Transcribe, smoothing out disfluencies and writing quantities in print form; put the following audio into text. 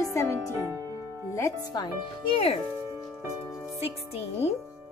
17. Let's find here. 16.